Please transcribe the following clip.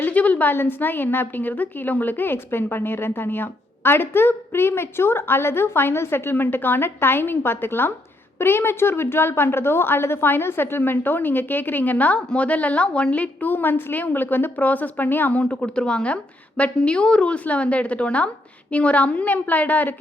Eligible பேலன்ஸ்னால் என்ன அப்படிங்கிறது கீழே உங்களுக்கு எக்ஸ்பிளைன் பண்ணிடுறேன் தனியாக. அடுத்து ப்ரீமெச்சூர் அல்லது ஃபைனல் செட்டில்மெண்ட்டுக்கான டைமிங் பார்த்துக்கலாம். ப்ரீமெச்சூர் விட்ரால் பண்ணுறதோ அல்லது ஃபைனல் செட்டில்மெண்ட்டோ நீங்கள் கேட்குறீங்கன்னா முதல்லலாம் ஒன்லி 2 மந்த்ஸ்லேயே உங்களுக்கு வந்து ப்ராசஸ் பண்ணி அமௌண்ட்டு கொடுத்துருவாங்க. பட் நியூ ரூல்ஸில் வந்து எடுத்துட்டோன்னா நீங்கள் ஒரு அன்எம்ப்ளாய்டாக.